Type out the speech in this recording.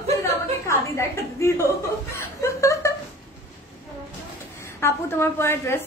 আমাকে খাদি দেখাতে দিও। আপু, তোমার পরা ড্রেস।